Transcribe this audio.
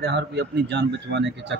हर कोई अपनी जान बचवाने के चक्कर।